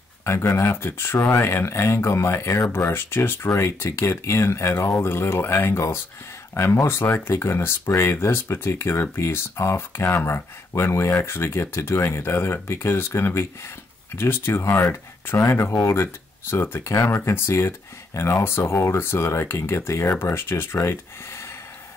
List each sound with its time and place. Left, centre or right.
0.2 s speech: left